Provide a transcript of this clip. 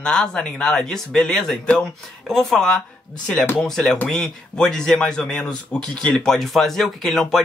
NASA nem nada disso, beleza? Então eu vou falar se ele é bom, se ele é ruim, vou dizer mais ou menos o que que ele pode fazer, o que que ele não pode.